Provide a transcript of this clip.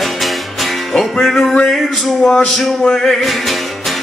Hoping the rains will wash away.